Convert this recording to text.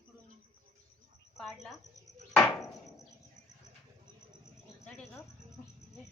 इकडून पाडला. खूप जड आहे ग.